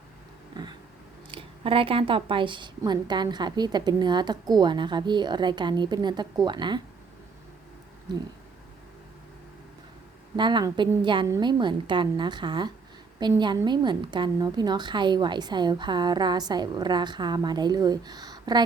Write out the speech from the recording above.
รายการต่อไปเหมือนกันค่ะพี่แต่เป็นเนื้อตะกั่วนะคะ พี่รายการนี้เป็นเนื้อตะกั่วนะ ด้านหลังเป็นยันไม่เหมือนกันนะคะ เป็นยันไม่เหมือนกันเนาะพี่เนาะใครไหวใส่พาราใส่ราคามาได้เลยราย